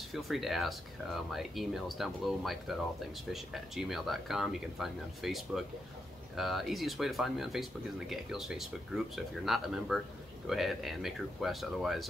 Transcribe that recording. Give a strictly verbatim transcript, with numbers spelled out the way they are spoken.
Feel free to ask. Uh, my email is down below, mike dot all things fish at gmail dot com. You can find me on Facebook. Uh, easiest way to find me on Facebook is in the GetGills Facebook group, so if you're not a member, go ahead and make a request. Otherwise,